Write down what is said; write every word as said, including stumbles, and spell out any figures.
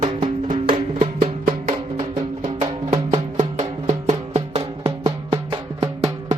(no speech)